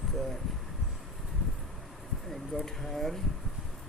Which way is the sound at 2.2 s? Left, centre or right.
Centre.